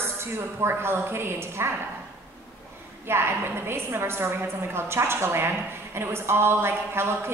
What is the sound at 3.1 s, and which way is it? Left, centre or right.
A woman's voice, right.